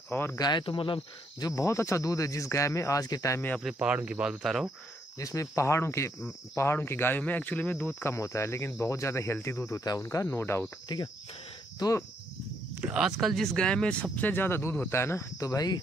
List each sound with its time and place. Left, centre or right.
0.1 s speech: left
0.4 s speech: left
1.5 s speech: left
3.6 s speech: centre
5.2 s speech: left
10.1 s speech: left
10.9 s speech: left
12.9 s speech: centre
14.1 s speech: left